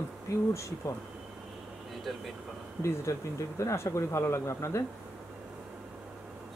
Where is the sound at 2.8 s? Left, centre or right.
Left.